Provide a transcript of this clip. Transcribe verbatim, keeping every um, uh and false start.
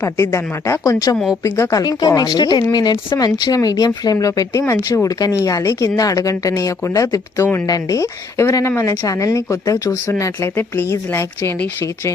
పట్టిద్ది అనమాట. కొంచెం ఓపికగా కలుపుకోవాలి. ఇంకా next ten minutes మంచిగా మీడియం ఫ్లేమ్లో పెట్టి మంచిగా ఉడకనియాలి. కింద అడగంటనీయకుండా తిప్పుతూ ఉండండి. ఎవరైనా మన ఛానల్ని కొత్తగా చూస్తున్నట్లయితే ప్లీజ్ లైక్ చేయండి, షేర్ చేయండి.